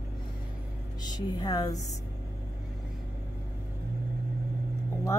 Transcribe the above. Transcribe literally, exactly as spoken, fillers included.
She has a lot.